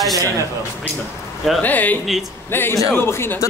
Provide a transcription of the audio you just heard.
Prima. Ja, nee. Of niet? Nee, je moet nu al beginnen.